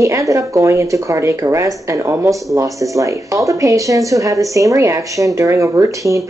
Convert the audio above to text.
He ended up going into cardiac arrest and almost lost his life. All the patients who had the same reaction during a routine